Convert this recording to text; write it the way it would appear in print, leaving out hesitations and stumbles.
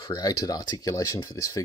Created articulation for this figure.